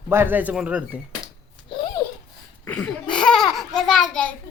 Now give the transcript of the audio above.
बाहेर जायचं म्हणून रडते. कसं?